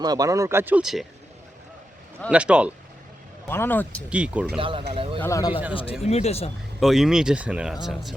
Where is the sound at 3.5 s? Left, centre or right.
Centre.